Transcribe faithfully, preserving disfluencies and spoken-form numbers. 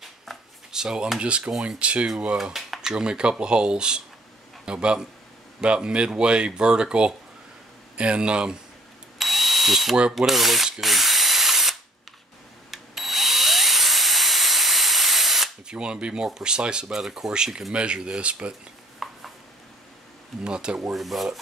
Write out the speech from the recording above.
So I'm just going to uh, drill me a couple of holes, about, about midway vertical, and um, just where, whatever looks good. If you want to be more precise about it, of course, you can measure this, but I'm not that worried about it.